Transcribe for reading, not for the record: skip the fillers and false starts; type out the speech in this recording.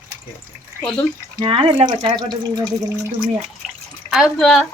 പൊതും. ഞാനല്ല കൊച്ചാക്കോട്ട് തീ കത്തിക്കുന്നത്, നിന്റെ ഉമ്മയാ. അതെന്തുവാ?